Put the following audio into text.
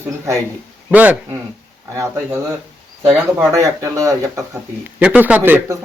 खायची. आणि आता ह्याचं सगळ्यांचा पाडा एकट्याला एकटाच खाते. एकटंच खाते. एकटाच.